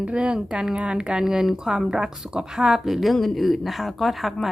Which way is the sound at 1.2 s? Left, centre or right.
Centre.